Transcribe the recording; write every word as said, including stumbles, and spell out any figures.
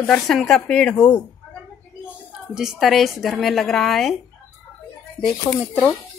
दर्शन का पेड़ हो जिस तरह इस घर में लग रहा है। देखो मित्रों।